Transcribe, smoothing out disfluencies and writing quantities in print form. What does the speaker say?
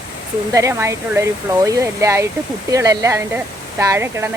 സുന്ദരമായിട്ടുള്ളൊരു ഫ്ലോയും എല്ലാം ആയിട്ട് കുട്ടികളെല്ലാം അതിന്റെ താഴെ കിടന്ന്.